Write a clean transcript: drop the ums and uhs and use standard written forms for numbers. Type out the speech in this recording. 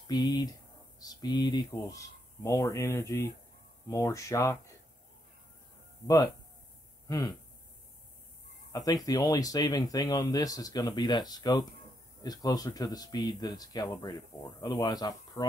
Speed. Speed equals more energy, more shock. But, I think the only saving thing on this is going to be that scope is closer to the speed that it's calibrated for. Otherwise, I